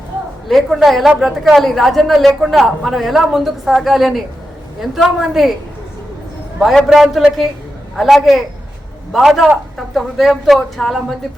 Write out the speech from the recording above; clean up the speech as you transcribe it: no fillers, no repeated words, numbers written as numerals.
లేకుండా ఎలా బ్రతకాలి, రాజన్న లేకుండా మనం ఎలా ముందుకు సాగాలి అని ఎంతోమంది భయభ్రాంతులకి అలాగే బాధ తప్త హృదయంతో చాలామంది.